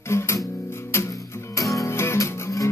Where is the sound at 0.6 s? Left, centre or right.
Left.